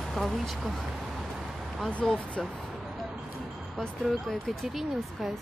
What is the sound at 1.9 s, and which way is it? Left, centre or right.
Speech, centre.